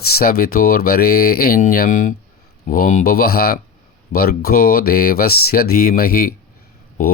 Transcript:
சவிதுர்வரேண்யம் ஓம் புவஹ பர்கோ தேவஸ்ய தீமஹி.